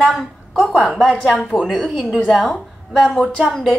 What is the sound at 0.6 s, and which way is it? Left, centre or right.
A woman's voice, centre.